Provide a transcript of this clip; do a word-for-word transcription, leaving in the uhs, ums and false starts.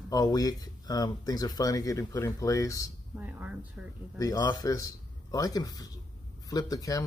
All week. Um, things are finally getting put in place. My arms hurt, you guys. The office. Oh, I can f- flip the camera.